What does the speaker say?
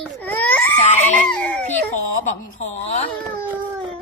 ใช่ พี่ขอ บอกพี่ขอ